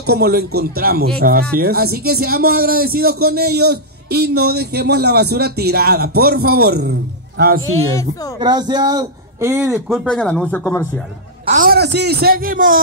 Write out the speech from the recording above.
Como lo encontramos. Así es. Así que seamos agradecidos con ellos y no dejemos la basura tirada, por favor. Así es. Gracias y disculpen el anuncio comercial. Ahora sí, seguimos.